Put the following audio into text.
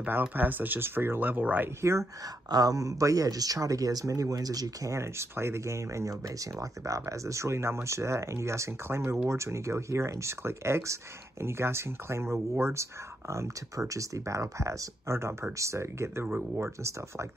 Battle Pass. That's just for your level right here. But yeah, just try to get as many wins as you can and just play the game, and you'll basically unlock the Battle Pass. There's really not much to that, and you guys can claim rewards when you go here and just click X, and you guys can claim rewards to purchase the Battle Pass, or not purchase, to get the rewards and stuff like